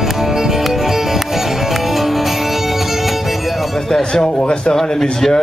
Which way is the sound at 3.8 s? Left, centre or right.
Centre.